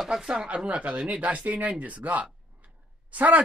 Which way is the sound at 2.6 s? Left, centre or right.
Right.